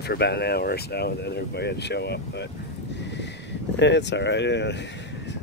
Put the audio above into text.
For about an hour or so, and then everybody had to show up, but it's all right. Yeah.